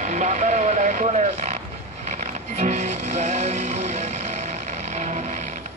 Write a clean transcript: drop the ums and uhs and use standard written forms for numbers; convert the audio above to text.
Pero wala ko na.